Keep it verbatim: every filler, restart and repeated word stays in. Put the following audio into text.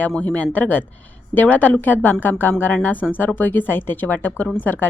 या मोहिमेअंतर्गत देवळा तालुक्यात बांधकाम कामगारांना संसारोपयोगी साहित्याचे वाटप करून सरकार.